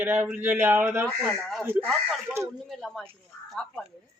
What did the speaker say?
அப்படின்னு சொல்லி அவதான். தாப்பால் போல ஒண்ணுமே இல்லாம ஆக்கிடுவான். தாப்பால்.